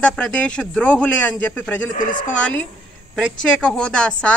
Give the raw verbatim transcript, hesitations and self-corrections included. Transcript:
ఆంధ్రప్రదేశ్ ద్రోహులే అని చెప్పి ప్రజలు తెలుసుకోవాలి. ప్రత్యేక హోదా సా.